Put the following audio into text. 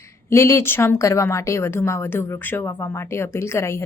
લીલીછમ કરવા માટે વધુમાં વધુ વૃક્ષો વાવવા માટે અપીલ કરાઈ હતી.